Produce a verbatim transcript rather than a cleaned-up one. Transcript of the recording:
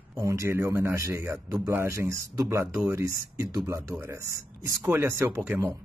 Onde ele homenageia dublagens, dubladores e dubladoras. Escolha seu Pokémon.